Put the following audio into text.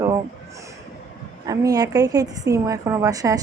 তো আমি একাই খাইতেছি, ইমু এখনও বাসায়।